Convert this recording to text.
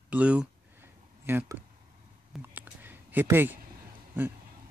Blue. Yep. Hey, pig.